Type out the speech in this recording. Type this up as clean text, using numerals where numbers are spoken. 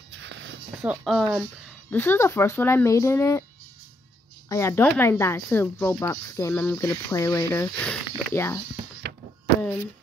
So, this is the first one I made in it. Oh yeah, don't mind that. It's a Roblox game I'm gonna play later. But yeah.